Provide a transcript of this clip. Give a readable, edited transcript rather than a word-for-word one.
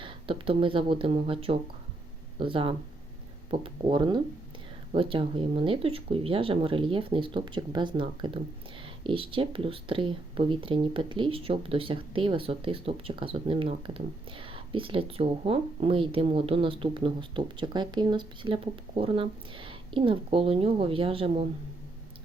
Тобто ми заводимо гачок за попкорн, витягуємо ниточку і в'яжемо рельєфний стовпчик без накиду. І ще плюс 3 повітряні петлі, щоб досягти висоти стовпчика з одним накидом. Після цього ми йдемо до наступного стовпчика, який у нас після попкорна, і навколо нього в'яжемо.